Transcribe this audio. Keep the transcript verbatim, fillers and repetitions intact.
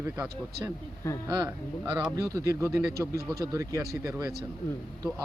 কাজ করছেন। হ্যাঁ। হ্যাঁ, আর আপনিও তো দীর্ঘদিনের চব্বিশ বছর ধরে কেআরসিতে রয়েছেন। হুম। তো।